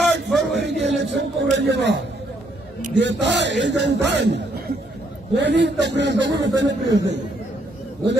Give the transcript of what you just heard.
8 فروری د الیکشن په ورځ به د تا ایجنټان پولینګ ته پرېږدولو ته نه پرېږدي. نو.